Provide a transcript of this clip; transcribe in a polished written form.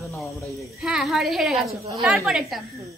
হ্যাঁ, হেরে গেছো। তারপরেরটা।